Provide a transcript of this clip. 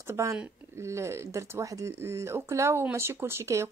طبعا درت واحد الأكلة وماشي كلشي.